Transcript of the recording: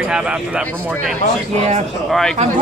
Have after that for more games. Yeah. All right.